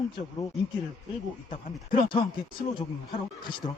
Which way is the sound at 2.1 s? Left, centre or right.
Centre.